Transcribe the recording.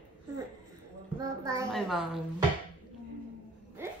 バイバイ。バイバイ。